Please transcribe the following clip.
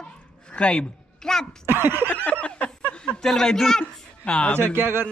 Subscribe. चल भाई हाँ, अच्छा क्या करना?